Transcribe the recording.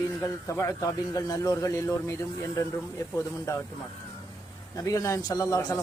தபஅ தாபீன்கள், நல்லோர்கள் எல்லோர் மீதும் என்றென்றும் எப்போதும் உண்டாகட்டுமாக. நபிகள் நாயகம் ஸல்லல்லாஹு அலைஹி வஸல்லம்.